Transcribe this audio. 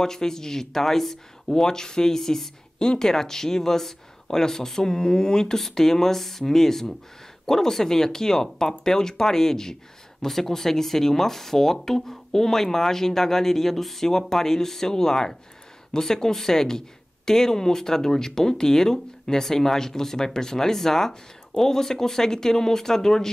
Watch faces digitais, watch faces interativas. Olha só, são muitos temas mesmo. Quando você vem aqui, ó, papel de parede, você consegue inserir uma foto ou uma imagem da galeria do seu aparelho celular. Você consegue ter um mostrador de ponteiro nessa imagem que você vai personalizar, ou você consegue ter um mostrador de